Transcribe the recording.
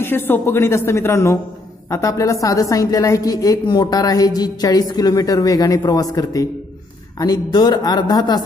अतिशय सोपं गणित असतं मित्रांनो. आता आपल्याला साधं सांगितलेलं आहे की एक मोटार आहे जी 40 किलोमीटर वेगाने प्रवास करते आणि दर अर्धा तास.